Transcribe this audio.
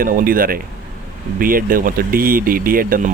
ಹೊಂದಿದ್ದಾರೆ, ಬಿ.ಎಡ್ ಮತ್ತು DEd, D.Ed ಅನ್ನು.